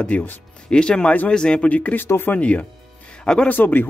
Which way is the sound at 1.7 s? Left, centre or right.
Left.